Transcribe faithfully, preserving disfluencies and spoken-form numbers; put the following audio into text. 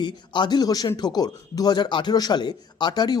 আদিল হোসেন ঠোকর দু হাজার আঠেরো সালে আটারি।